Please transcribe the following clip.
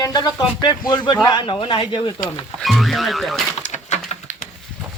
અંદર તો કમ્પ્લીટ બોલ બોલ ના નવો નાહી જવું તો અમે.